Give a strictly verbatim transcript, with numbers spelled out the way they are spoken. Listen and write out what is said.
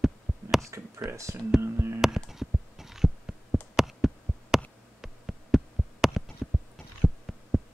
Nice compression on there.